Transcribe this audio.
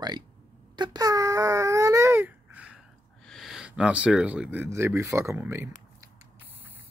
Right. The party. No, seriously, they be fucking with me.